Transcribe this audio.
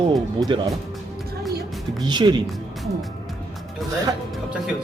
모델 알아? 카이요? 그 미쉐린. 어. 여자야? 갑자기.